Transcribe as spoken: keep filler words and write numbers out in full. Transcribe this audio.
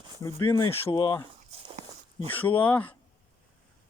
Людина йшла, йшла.